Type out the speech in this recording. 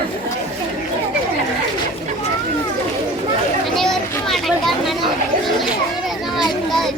அனைவருக்கும் வணக்கம். அனைவருக்கும் இனிய தமிழக வாழ்த்துக்கள்.